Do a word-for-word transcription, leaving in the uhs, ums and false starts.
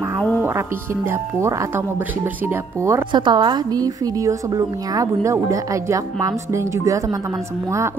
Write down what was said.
Mau rapihin dapur atau mau bersih-bersih dapur. Setelah di video sebelumnya Bunda udah ajak Mams dan juga teman-teman semua.